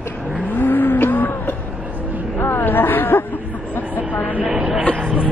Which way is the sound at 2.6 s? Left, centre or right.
Left.